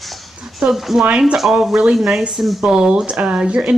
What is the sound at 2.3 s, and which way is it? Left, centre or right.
Speech, centre.